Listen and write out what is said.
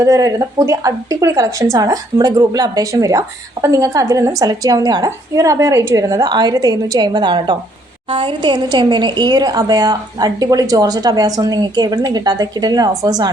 വരെ വരുന്ന പുതിയ അടിപൊളി കളക്ഷൻസ് ആണ് നമ്മുടെ ഗ്രൂപ്പിൽ അപ്ഡേഷൻ വരിക. അപ്പം നിങ്ങൾക്ക് അതിൽ നിന്നും സെലക്ട് ചെയ്യാവുന്നതാണ്. ഈ ഒരു അബയ റേറ്റ് വരുന്നത് 1750 ആണ് കേട്ടോ. 1750-ന് ഈ ഒരു അബയ, അടിപൊളി ജോർജറ്റ് അബയാസൊന്നും നിങ്ങൾക്ക് എവിടെ നിന്ന് കിട്ടാത്ത കിടിലൻ ഓഫേഴ്സാണ്.